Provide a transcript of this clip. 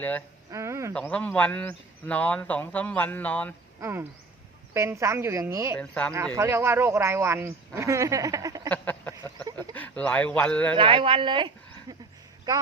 เลย อืม 2-3 วันนอน2-3 วันนอน อืมเป็นซ้ำอยู่อย่างนี้ เป็นซ้ำอยู่ เขาเรียกว่าโรครายวัน หลายวันเลย รายวันเลย ก็